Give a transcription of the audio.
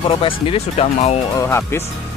Rupa-rupa sendiri sudah mau habis.